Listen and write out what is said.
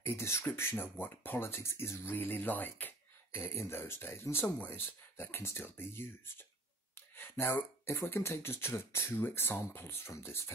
A description of what politics is really like in those days. In some ways, that can still be used. Now, if we can take just sort of two examples from this.